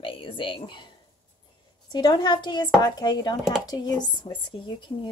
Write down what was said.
Amazing. So you don't have to use vodka, you don't have to use whiskey, you can